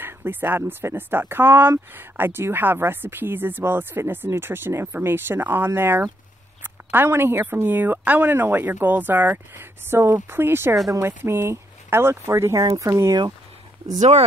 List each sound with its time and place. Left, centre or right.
0.0 s a woman's voice: right